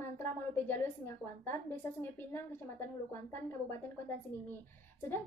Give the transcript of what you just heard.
Mantra Malupe Jalur Singa Kuantan, Desa Sungai Pinang, Kecamatan Hulu Kuantan, Kabupaten Kuantan Singingi. Sedang.